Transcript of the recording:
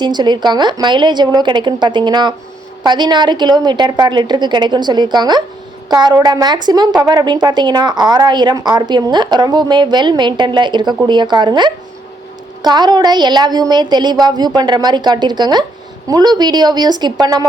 சொல்லியிருக்காங்க. மைலேஜ் எவ்வளோ கிடைக்குன்னு பார்த்தீங்கன்னா 16 கிலோமீட்டர் பர் லிட்டருக்கு கிடைக்குன்னு சொல்லியிருக்காங்க. காரோட மேக்ஸிமம் பவர் அப்படின்னு பார்த்தீங்கன்னா 6000 ஆர்பிஎம்ங்க. ரொம்பவுமே வெல் மெயின்டெனில் இருக்கக்கூடிய காருங்க. காரோட எல்லா வியூமே தெளிவாக வியூ பண்ணுற மாதிரி காட்டியிருக்காங்க. முழு video view skip பண்ணாமல்.